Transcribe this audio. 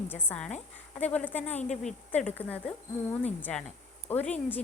ഇഞ്ചസാണ്. അതേപോലെ തന്നെ അതിന്റെ വിഡ്ത്ത് എടുക്കുന്നത് 3 ഇഞ്ചാണ്. 1 ഇഞ്ചിന്.